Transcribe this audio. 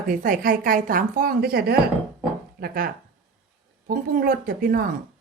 ใส่ไข่ไก่สามฟองเด้อจ้ะเด้อ แล้วก็ผงปรุงรสจ้ะพี่น้อง